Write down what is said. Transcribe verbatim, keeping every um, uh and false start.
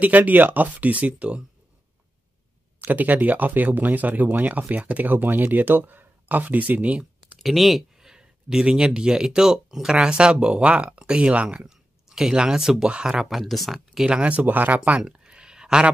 Ketika dia off di situ, ketika dia off ya hubungannya, sorry, hubungannya off ya, ketika hubungannya dia tuh off di sini, ini dirinya dia itu ngerasa bahwa kehilangan, kehilangan sebuah harapan, The Sun, kehilangan sebuah harapan. Harapan.